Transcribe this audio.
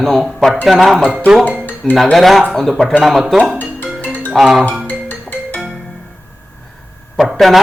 ಪಟ್ಟಣ ಮತ್ತು ನಗರ, ಒಂದು ಪಟ್ಟಣ ಮತ್ತು ಪಟ್ಟಣ.